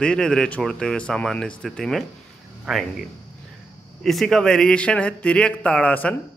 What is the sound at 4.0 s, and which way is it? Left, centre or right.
A man's voice, centre.